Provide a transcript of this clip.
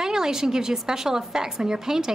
Granulation gives you special effects when you're painting.